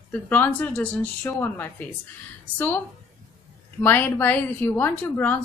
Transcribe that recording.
The bronzer doesn't show on my face. So my advice, if you want your bronzer